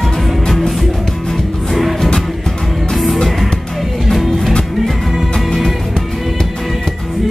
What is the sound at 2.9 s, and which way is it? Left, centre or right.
Music, centre.